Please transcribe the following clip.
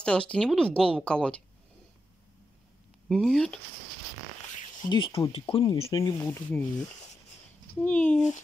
Стелла, что не буду в голову колоть? Нет. Здесь что ты, конечно, не буду. Нет. Нет.